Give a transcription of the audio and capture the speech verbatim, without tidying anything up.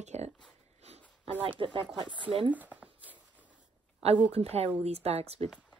Like it. I like that they're quite slim. I will compare all these bags with